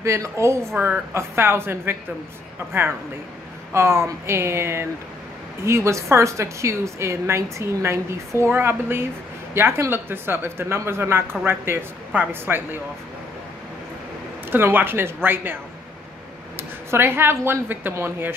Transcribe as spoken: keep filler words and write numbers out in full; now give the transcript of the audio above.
Been over a thousand victims, apparently. Um, and he was first accused in nineteen ninety-four, I believe. Y'all can look this up. If the numbers are not correct, they're probably slightly off, 'Cause I'm watching this right now. So they have one victim on here.